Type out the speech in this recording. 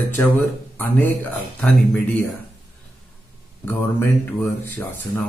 त्याच्यावर अनेक अर्थाने मीडिया गव्हर्नमेंटवर, शासनावर.